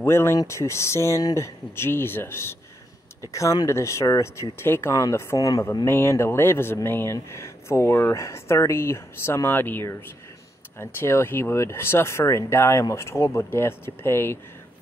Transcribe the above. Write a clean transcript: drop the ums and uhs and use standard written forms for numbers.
Willing to send Jesus to come to this earth, to take on the form of a man, to live as a man for 30 some odd years, until he would suffer and die a most horrible death to pay